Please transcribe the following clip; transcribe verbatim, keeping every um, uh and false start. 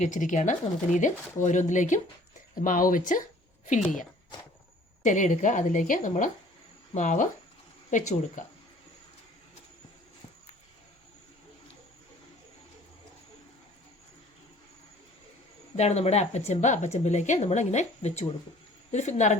വെച്ചിരിക്കുകയാണ്. നമുക്കിനി ഇത് ഓരോന്നിലേക്കും മാവ് വെച്ച് ഫില്ല് ചെയ്യാം. ചില എടുക്കുക, അതിലേക്ക് നമ്മൾ മാവ് വെച്ച് കൊടുക്കുക. ഇതാണ് നമ്മുടെ അപ്പച്ചെമ്പ്. അപ്പച്ചെമ്പിലേക്ക് നമ്മളിങ്ങനെ വെച്ച് കൊടുക്കും. ഇത് നിറഞ്ഞ.